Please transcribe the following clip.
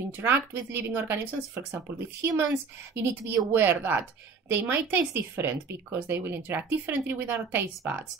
Interact with living organisms, for example, with humans, you need to be aware that they might taste different because they will interact differently with our taste buds.